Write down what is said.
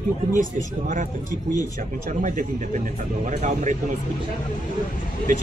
Știu cum este și cum arată chipul ei și atunci nu mai devin dependent a doua oară, dar am recunoscut-o. Deci.